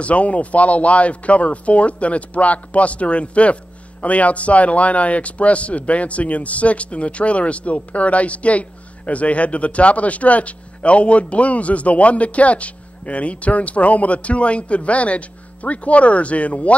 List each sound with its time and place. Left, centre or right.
0.0 s a man's voice: left